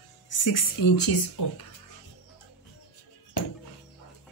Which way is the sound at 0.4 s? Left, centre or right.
Left.